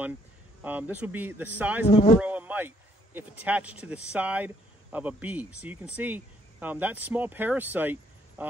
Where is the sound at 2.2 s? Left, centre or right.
Centre.